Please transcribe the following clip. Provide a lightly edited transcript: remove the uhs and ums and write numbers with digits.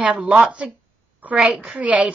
Have lots of great creative.